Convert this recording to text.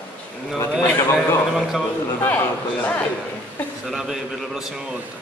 No, me ne mancava uno. Sarà per la prossima volta.